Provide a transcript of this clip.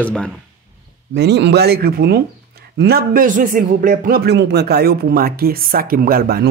Ba nou. Men ni, m pral ekri pou nou. N ap bezwen silvouplè, pran plim ou pran kaye w pou make sa ke m pral ba nou.